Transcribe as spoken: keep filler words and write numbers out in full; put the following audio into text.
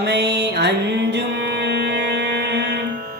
அஞ்சும்.